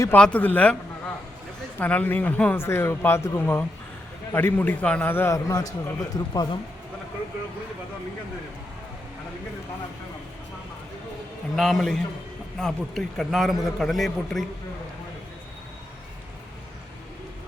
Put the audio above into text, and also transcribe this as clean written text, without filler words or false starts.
பார்த்ததில்ல, அதனால் நீங்களும் பார்த்துக்கோங்க. அடிமுடி காணாத அருணாச்சலரோட திருப்பாதம். அண்ணாமலை அண்ணா போற்றி, கண்ணார முதல் கடலே போற்றி.